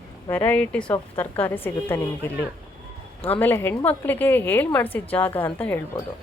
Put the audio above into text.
Varieties of ತರಕಾರಿ ಸಿಗುತ್ತೆ ನಿಮಗಿಲ್ಲಿ. ಆಮೇಲೆ ಹೆಣ್ಮಕ್ಳಿಗೆ ಹೇಳಿ ಮಾಡಿಸಿದ ಜಾಗ ಅಂತ ಹೇಳ್ಬೋದು.